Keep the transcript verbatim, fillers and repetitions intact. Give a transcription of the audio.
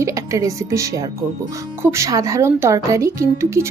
একটা recipe share করব। খুব সাধারণ তরকারি, কিন্তু কিছু।